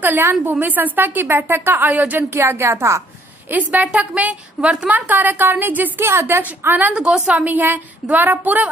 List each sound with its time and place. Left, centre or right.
0.0 s a woman's voice: right
2.2 s speech: right
3.4 s a woman's voice: right
4.9 s a woman's voice: right
6.0 s a woman's voice: right
6.9 s a woman's voice: centre
7.2 s a woman's voice: right